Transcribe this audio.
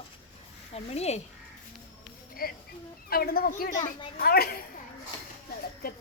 കൺമണിയേ, അവിടെ നിന്ന് പൊക്കി വിടടി. അവിടെ. നടക്ക.